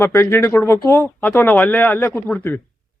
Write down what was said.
ಪೆಂಗಿಣಿ ಕೊಡಬೇಕು ಅಥವಾ ನಾವು ಅಲ್ಲೇ ಅಲ್ಲೇ ಕೂತ್ಬಿಡ್ತೀವಿ.